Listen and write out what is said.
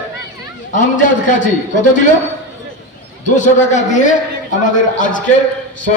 আমজাদ কাজী কত দিল? 200 টাকা দিয়ে আমাদের আজকের।